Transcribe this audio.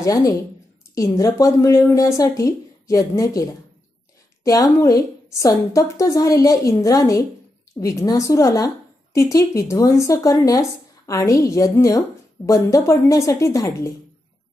राजाने इंद्रपद मिळविण्यासाठी यज्ञ केला. त्यामुळे संतप्त झालेल्या इंद्राने विघ्नासुराला तिथे विध्वंस करण्यास आणि यज्ञ बंद पडण्यासाठी धाडले.